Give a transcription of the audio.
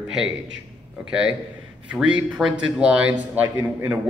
Page, okay? 3 printed lines, like in a